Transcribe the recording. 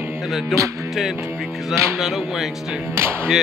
And I don't pretend to be, cause I'm not a wankster. Yeah.